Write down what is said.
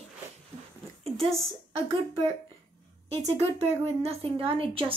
Does a good burger? It's a good burger with nothing on it, just.